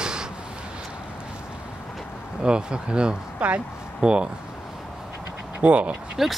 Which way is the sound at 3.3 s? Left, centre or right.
Right.